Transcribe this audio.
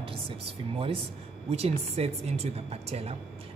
Quadriceps femoris, which inserts into the patella.